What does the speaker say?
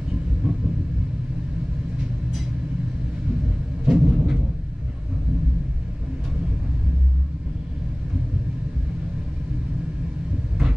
(no speech)